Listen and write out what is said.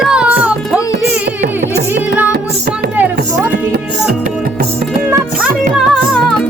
ভক্তি, রামচন্দ্রের প্রতি না ছাড়িল।